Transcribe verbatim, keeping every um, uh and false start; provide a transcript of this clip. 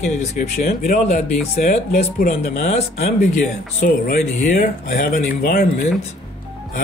In the description. With all that being said, let's put on the mask and begin. So right here I have an environment.